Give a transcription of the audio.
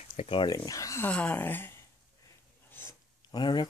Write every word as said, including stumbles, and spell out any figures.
Recording. Hi. Wanna